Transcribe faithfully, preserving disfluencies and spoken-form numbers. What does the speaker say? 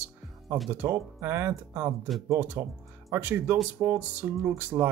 at the top and at the bottom. Actually, those spots looks like